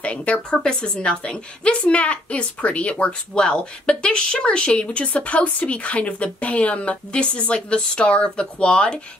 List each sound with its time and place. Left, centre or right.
0.0 s a woman's voice: left
0.6 s a woman's voice: left